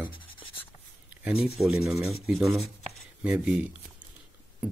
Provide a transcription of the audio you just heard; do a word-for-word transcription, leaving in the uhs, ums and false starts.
Any polynomial, we don't know, maybe.